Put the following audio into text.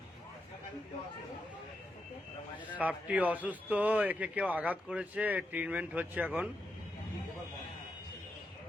সাপটি অসুস্থ, একে কেউ আঘাত করেছে, ট্রিটমেন্ট হচ্ছে এখন।